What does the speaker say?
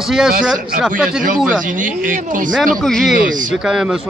C'est la fête des boules. Même que j'ai quand même.